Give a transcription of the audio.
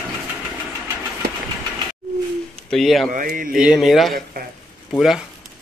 तो ये मेरा पूरा।